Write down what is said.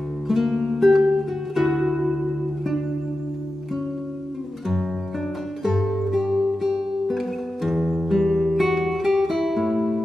(no speech)